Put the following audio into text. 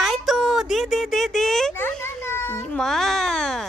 তো দে দে দে দে। মা।